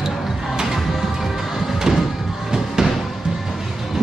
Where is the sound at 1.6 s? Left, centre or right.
Centre.